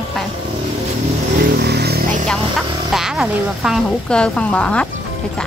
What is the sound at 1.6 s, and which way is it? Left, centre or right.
Vehicle, right.